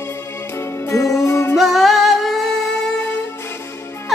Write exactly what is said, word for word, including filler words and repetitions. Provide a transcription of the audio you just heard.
두 마음.